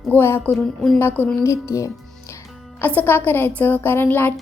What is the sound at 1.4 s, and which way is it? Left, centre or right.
Speech, left.